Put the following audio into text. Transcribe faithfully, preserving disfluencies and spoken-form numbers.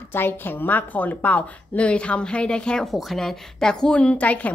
ใจแข็งมากพอหรือเปล่า เลยทำให้ได้แค่ หก คะแนน แต่คุณใจแข็ง